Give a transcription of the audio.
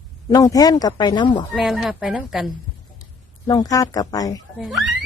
น้องแท่นกับไปน้ำบ่ แม่นค่ะ ไปน้ำกัน น้องคาดกับไป แม่น